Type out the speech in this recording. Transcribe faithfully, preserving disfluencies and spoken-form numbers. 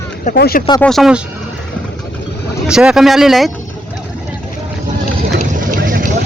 तर पाहू शकता, पावसामुळे शेळ्या कमी आलेल्या आहेत.